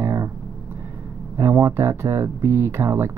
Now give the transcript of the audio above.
There. And I want that to be kind of like